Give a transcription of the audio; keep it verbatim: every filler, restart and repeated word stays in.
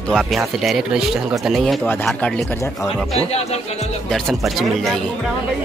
तो आप यहाँ से डायरेक्ट रजिस्ट्रेशन करते नहीं है तो आधार कार्ड लेकर जाएँ और आपको दर्शन पर्ची मिल जाएगी।